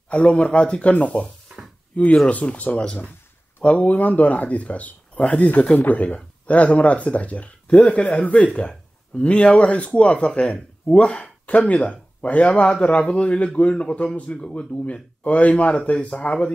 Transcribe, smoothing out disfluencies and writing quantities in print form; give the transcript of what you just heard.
Alloo markhaati ka noqo, yuu yiri rasuulku sal ly slam. Waaba uu imaan doonaa xadiidkaas, waa xadiidka kan ku xiga, talaata maraat, saddex jeer. Teeda kale, ahlubeytka miyaa waxay isku waafaqeen wax ka mid a waxyaabaha hadda raafidadu ay la gooni noqoto muslimka uga duumeen oo ay maaragtay saxaabadii?